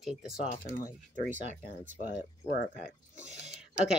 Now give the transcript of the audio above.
Take this off in like 3 seconds, but we're okay. Okay.